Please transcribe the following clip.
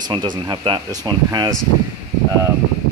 This one doesn't have that. This one has